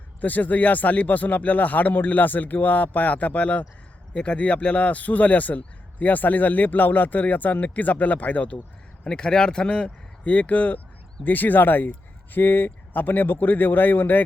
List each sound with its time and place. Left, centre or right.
0.2 s speech: left
9.0 s speech: centre; by 14.2 s left